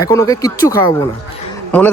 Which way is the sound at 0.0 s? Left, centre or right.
Centre.